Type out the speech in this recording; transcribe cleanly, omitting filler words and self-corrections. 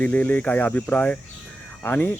दिलेले काही अभिप्राय आणि.